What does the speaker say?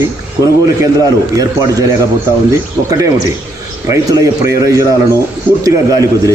కొనుగోలు కేంద్రాలు ఏర్పాటు చేయలేకపోతా ఉంది. ఒక్కటే ఒకటి, రైతుల ప్రయోజనాలను పూర్తిగా గాలి.